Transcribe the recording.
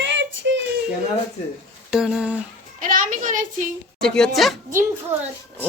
টানা। এটা আমি করেছি। কি হচ্ছে? জিম।